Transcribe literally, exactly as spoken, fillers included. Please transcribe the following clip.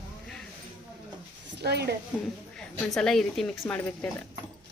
Slow ಇಡು. ಹ್ಞೂ, ಒಂದ್ಸಲ ಈ ರೀತಿ ಮಿಕ್ಸ್ ಮಾಡ್ಬೇಕು ರೀ ಅದು.